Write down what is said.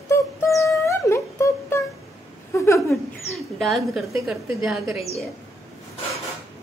Dance करते करते जाग रही है।